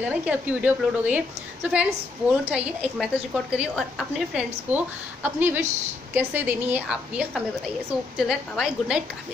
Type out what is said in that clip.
ना कि आपकी वीडियो अपलोड हो गई है। So friends, phone उठाइए, एक मैसेज रिकॉर्ड करिए और अपने फ्रेंड्स को अपनी विश कैसे देनी है आप ये हमें बताइए। सो till that, bye, good night. काफ़ी।